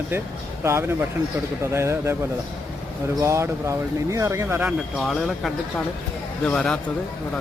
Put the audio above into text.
എന്നിട്ട് പ്രാവിന് ഭക്ഷണം ഇട്ട് കൊടുക്കട്ടോ. അതായത് അതേപോലെ ദാ ഒരുപാട് പ്രാവുകളുണ്ട്. ഇനിയും ഇറങ്ങി വരാൻ കേട്ടോ. ആളുകളെ കണ്ടിട്ടാണ് ഇത് വരാത്തത്. ഇവിടെ.